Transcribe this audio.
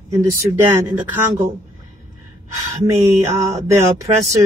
In the Sudan, in the Congo. May their oppressors.